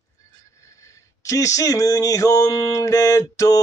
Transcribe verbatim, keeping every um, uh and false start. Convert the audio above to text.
きしむ日本列島。